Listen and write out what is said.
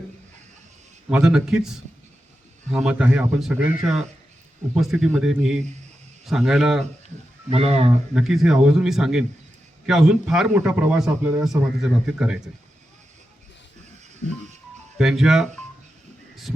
माझा नक्कीच हा मत आहे, आपण सगळ्यांच्या उपस्थितीमध्ये मी सांगायला मला नक्कीच हे आवर्जून मी सांगेन की अजून फार मोठा प्रवास आपल्याला या समाजाच्या बाबतीत करायचा आहे. त्यांच्या.